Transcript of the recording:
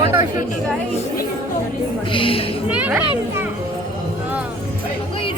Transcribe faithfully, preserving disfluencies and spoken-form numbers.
Photo shoot.